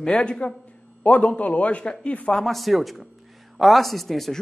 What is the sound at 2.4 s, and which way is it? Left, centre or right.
Speech, centre.